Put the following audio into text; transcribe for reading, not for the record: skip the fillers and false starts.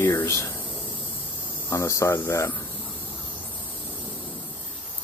Ears on the side of that.